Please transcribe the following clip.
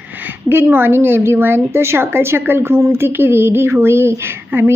Good morning everyone. তো সকাল সকাল ঘুম থেকে রেডি হয়ে আমি